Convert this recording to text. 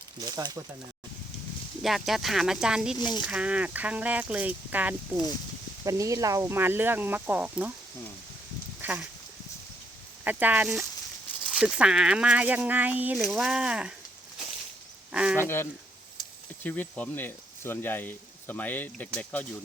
เดี๋ยวต้อยโฆษณา อยากจะถามอาจารย์นิดนึงค่ะ ครั้งแรกเลยการปลูก วันนี้เรามาเรื่องมะกอกเนาะ อืม ค่ะ อาจารย์ศึกษามายังไงหรือว่า บังเอิญชีวิตผมเนี่ยส่วนใหญ่สมัยเด็กๆก็อยู่